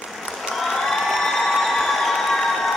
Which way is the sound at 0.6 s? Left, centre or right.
Centre.